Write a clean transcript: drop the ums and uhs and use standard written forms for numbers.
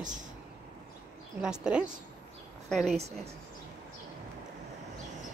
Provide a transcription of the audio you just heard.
Las tres felices.